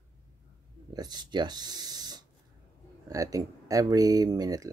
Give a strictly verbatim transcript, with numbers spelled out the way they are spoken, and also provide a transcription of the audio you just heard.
Let's just, I think every minute.